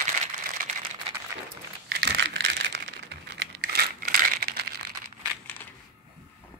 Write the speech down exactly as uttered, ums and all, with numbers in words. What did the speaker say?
(no speech)